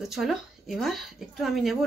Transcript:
তো চলো এবার একটু আমি নেব।